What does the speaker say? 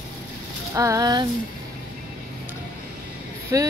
Food.